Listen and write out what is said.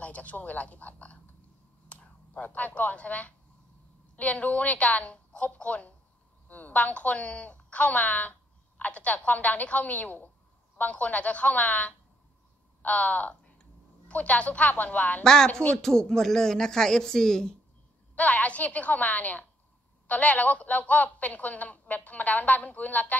อะไรจากช่วงเวลาที่ผ่านมา ป้าตอบ ไปก่อนใช่ไหมเรียนรู้ในการคบคน บางคนเข้ามาอาจจะจากความดังที่เขามีอยู่ บางคนอาจจะเข้ามาพูดจาสุภาพหวานๆ ป้าพูดถูกหมดเลยนะคะ FC และหลายอาชีพที่เข้ามาเนี่ย ตอนแรกเราก็เป็นคนแบบธรรมดาบ้านๆพื้นๆรับจ้าง